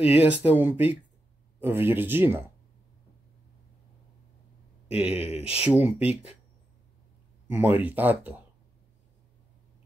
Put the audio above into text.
Este un pic virgină. E și un pic măritată.